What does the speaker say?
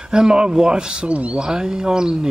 And my wife's away on